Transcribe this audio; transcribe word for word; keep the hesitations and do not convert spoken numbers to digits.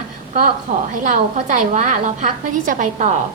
ก็ขอให้เราเข้าใจว่าเราพักเพื่อที่จะไปต่อ